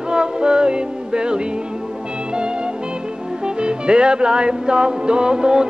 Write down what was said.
Koffer in Berlin. Der bleibt auch dort und